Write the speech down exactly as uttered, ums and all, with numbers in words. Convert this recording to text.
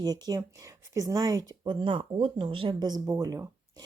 Які впізнають одна одну вже без болю.